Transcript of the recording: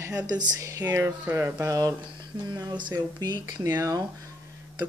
I had this hair for about, I would say a week now. The